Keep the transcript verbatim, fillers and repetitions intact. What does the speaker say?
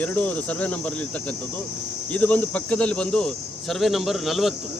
ಎರಡು ಸರ್ವೆ ನಂಬರಲ್ಲಿ ಇರ್ತಕ್ಕಂಥದ್ದು. ಇದು ಬಂದು ಪಕ್ಕದಲ್ಲಿ ಬಂದು ಸರ್ವೆ ನಂಬರ್ ನಲವತ್ತು.